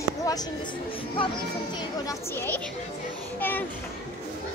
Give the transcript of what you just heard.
You're watching this probably from thetago.ca. And.